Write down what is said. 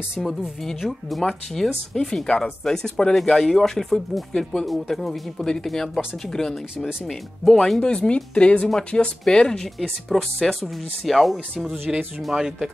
Em cima do vídeo do Matias. Enfim, cara, aí vocês podem alegar, e eu acho que ele foi burro, porque o Tecnoviking poderia ter ganhado bastante grana em cima desse meme. Bom, aí em 2013 o Matias perde esse processo judicial em cima dos direitos de imagem do